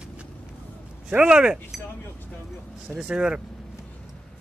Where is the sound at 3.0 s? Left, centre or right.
Centre.